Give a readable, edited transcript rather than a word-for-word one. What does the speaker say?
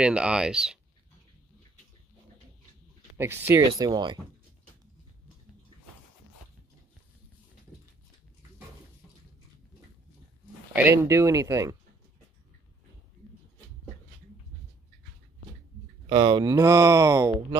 In the eyes. Like, seriously, why? I didn't do anything. Oh, no!